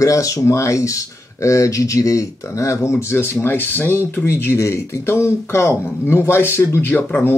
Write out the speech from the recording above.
Congresso mais de direita, né? Vamos dizer assim, mais centro e direita. Então, calma, não vai ser do dia para